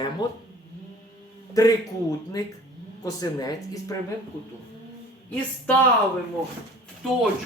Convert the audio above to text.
Трикутник, косинець із прямим кутом. І ставимо в точку.